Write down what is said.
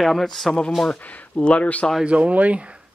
Cabinets. Some of them are letter size only.